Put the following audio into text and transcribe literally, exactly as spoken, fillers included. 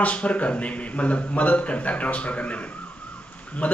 Transfer करने में, मतलब मदद करता है ट्रांसफर करने में। मदद।